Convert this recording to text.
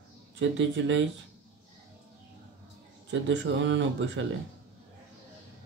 14 জুলাই 1489 সালে।